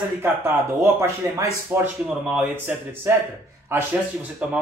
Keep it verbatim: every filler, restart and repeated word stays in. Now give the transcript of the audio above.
Alicatada, ou a pastilha é mais forte que o normal, et cetera, et cetera, a chance de você tomar